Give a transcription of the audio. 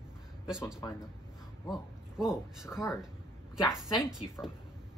This one's fine though. Whoa, whoa, it's a card. We got a thank you from them.